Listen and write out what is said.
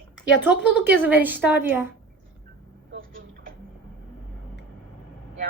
Ya topluluk yazıver işte hadi ya. Topluluk. Ya.